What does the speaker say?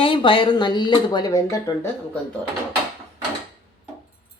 പയറും നല്ലതുപോലെ വെന്തിട്ടുണ്ട്. നമുക്കൊന്ന് തുറന്ന് നോക്കാം.